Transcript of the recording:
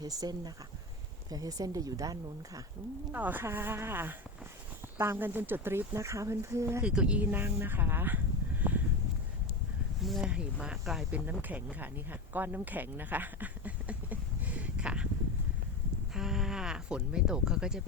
เฮเซนนะคะ เฮเซนจะอยู่ด้านนู้นค่ะ ต่อค่ะ ตามกันจนจบทริปนะคะเพื่อนๆ คือเก้าอี้นั่งนะคะ เมื่อหิมะกลายเป็นน้ำแข็งค่ะนี่ค่ะ ก้อนน้ำแข็งนะคะ ค่ะ ถ้าฝนไม่ตกเขาก็จะ